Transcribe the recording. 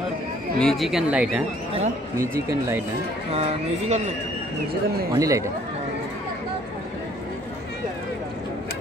Music and light, হ্যাঁ, music and light, হ্যাঁ। Musical. Musical. Only light.